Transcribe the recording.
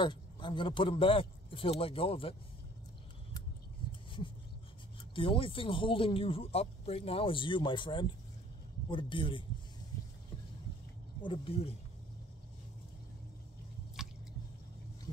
I'm going to put him back if he'll let go of it. The only thing holding you up right now is you, my friend. What a beauty. What a beauty.